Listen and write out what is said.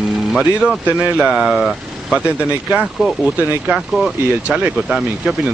Marido tiene la patente en el casco, usted en el casco y el chaleco también. ¿Qué opinan?